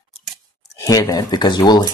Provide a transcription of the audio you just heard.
hear that, because you will